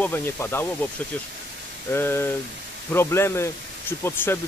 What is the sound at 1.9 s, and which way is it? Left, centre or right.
Speech, centre.